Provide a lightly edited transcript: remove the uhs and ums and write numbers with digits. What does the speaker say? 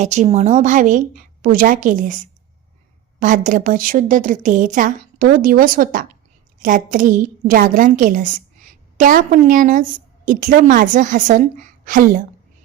त्याची मनोभावे पूजा केलीस. भाद्रपद शुद्ध तृतीयेचा तो दिवस होता. रात्री जागरण केलंस. त्या पुण्यानंच इथलं माझं हसन हललं.